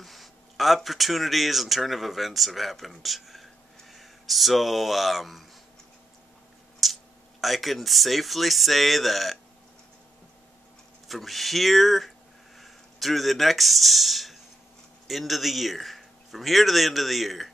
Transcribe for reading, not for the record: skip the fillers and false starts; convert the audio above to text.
Opportunities and turn of events have happened. So, I can safely say that from here through the next end of the year, from here to the end of the year,